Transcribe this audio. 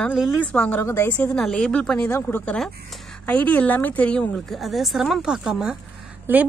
Lilies வாங்குறவங்க தயவுசெய்து நான் லேபிள் பண்ணி தான் கொடுக்குறேன். ஐடி எல்லாமே தெரியும் உங்களுக்கு. அதை சிரமம் பார்க்காம லேபிள்.